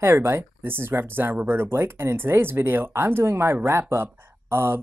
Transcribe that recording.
Hey everybody, this is graphic designer Roberto Blake, and in today's video, I'm doing my wrap-up of